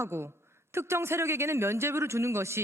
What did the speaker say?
하고 특정 세력에게는 면죄부를 주는 것이.